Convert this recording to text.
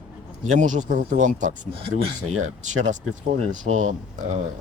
Я можу сказати вам так, дивіться, я ще раз повторюю, що